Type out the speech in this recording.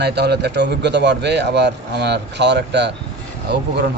তাহলে তো একটা অভিজ্ঞতা বাড়বে, আবার আমার খাওয়ার একটা উপকরণ।